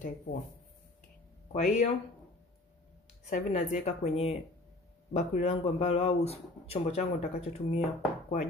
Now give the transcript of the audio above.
Nitaipua. Kwa hiyo sasa hivi naziweka kwenye bakuli langu ambalo au chombo changu nitakachotumia kwa.